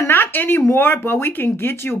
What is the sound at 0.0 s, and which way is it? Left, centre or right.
Speech, left.